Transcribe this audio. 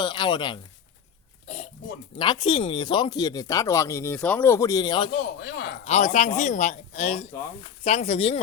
เอานั่น หนักซิ่งนี่ 2 ขีดนี่ ตัดออกนี่ นี่ 2 โลพอดีนี่ เอา โลเอ้ยว่ะ เอาสั่งซิ่งมา ไอ้ สอง สั่งสวิง